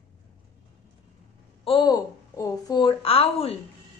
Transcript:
O, O for owl.